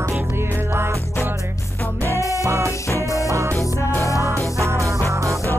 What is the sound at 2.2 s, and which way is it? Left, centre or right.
Music, left.